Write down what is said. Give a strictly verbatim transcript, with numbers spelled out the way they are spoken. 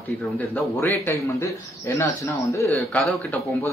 வந்து இருந்தா. ஒரே டைம் வந்து என்ன ஆச்சுன்னா வந்து கதவு கிட்ட போகும்போது.